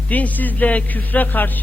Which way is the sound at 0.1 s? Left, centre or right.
Left.